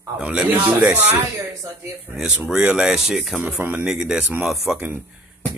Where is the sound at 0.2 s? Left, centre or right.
Centre.